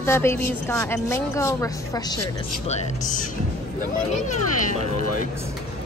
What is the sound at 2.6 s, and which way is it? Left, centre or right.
Speech, left.